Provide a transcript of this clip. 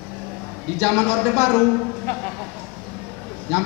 Di zaman Orde Baru.